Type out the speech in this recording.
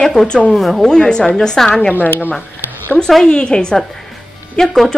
一個鐘啊，好遠上咗山咁樣噶嘛。咁所以其實一個鐘。